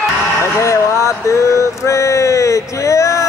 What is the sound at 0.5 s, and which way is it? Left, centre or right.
Music, left.